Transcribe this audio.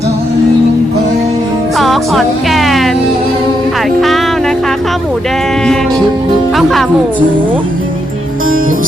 สอขอนแก่น ขายข้าวนะคะ ข้าวหมูแดง ข้าวขาหมู